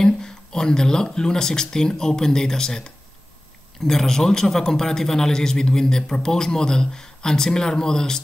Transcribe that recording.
On the Luna 16 open dataset. The results of a comparative analysis between the proposed model and similar models.